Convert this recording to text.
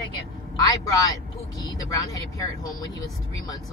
I brought Pookie, the brown-headed parrot, home when he was 3 months